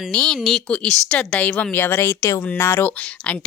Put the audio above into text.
నీకు ఇష్ట దైవం ఎవరైతే ఉన్నారో అంటే.